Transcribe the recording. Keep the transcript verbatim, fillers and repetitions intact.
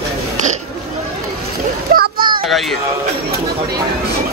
लगाइए।